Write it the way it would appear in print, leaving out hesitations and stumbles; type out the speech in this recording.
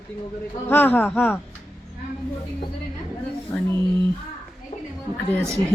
हा हा हा. आणि इकडे अशी.